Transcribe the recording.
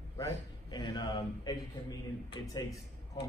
Right? And educate meaning it takes.